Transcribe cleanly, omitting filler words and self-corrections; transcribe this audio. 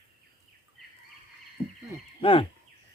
Nah.